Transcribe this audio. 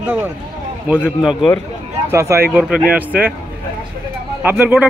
মুজিবনগর। চাচা এই গরুটা নিয়ে আসছে। আপনার গরুটার